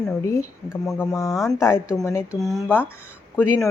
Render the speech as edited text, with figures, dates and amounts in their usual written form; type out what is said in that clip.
ನೋಡಿ, ಘಮ ಘಮ ಅಂತ ಆಯಿತು ಮನೆ ತುಂಬ ಕುದಿ. ನೋಡಿ.